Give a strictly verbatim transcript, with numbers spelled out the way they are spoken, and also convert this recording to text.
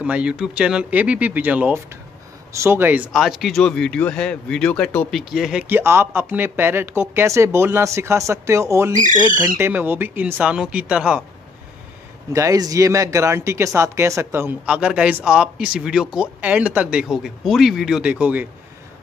My YouTube channel A B P Pigeon Loft. So guys, आज की जो video है, वीडियो का टॉपिक ये है कि आप अपने पैरेट को कैसे बोलना सिखा सकते हो ओनली एक घंटे में, वो भी इंसानों की तरह। गाइज़ ये मैं गारंटी के साथ कह सकता हूँ, अगर गाइज़ आप इस वीडियो को एंड तक देखोगे, पूरी वीडियो देखोगे,